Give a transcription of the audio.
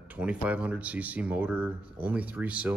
2500cc motor, only 3 cylinders.